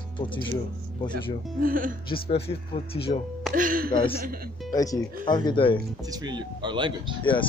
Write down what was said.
Pour toujours. Pour toujours. J'espère vivre pour toujours. Guys, thank you. Have a good day. Teach me our language. Yes.